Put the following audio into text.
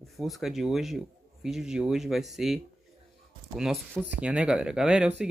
O Fusca de hoje, o vídeo de hoje vai ser com o nosso Fusquinha, né, galera? Galera, é o seguinte.